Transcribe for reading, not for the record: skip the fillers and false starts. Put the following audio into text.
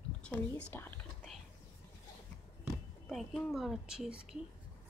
चलिए स्टार्ट करते हैं। पैकिंग बहुत अच्छी है इसकी।